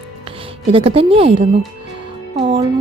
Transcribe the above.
ഇതൊക്കെ തന്നെയായിരുന്നു.